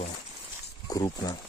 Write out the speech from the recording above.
Крупна.